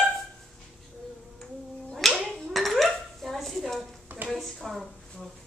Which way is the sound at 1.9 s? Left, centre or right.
Centre.